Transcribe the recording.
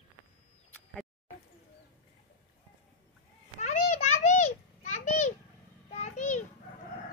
Daddy, daddy, daddy, daddy.